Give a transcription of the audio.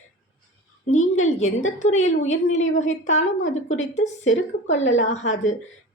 நீங்கள் எந்த துறையில் உயர்நிலை வகித்தாலும் அது குறித்து செருக்கு கொள்ளலாகாது.